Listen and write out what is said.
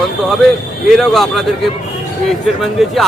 হবে। এরকম আপনাদেরকে স্টেটমেন্ট দিয়েছি।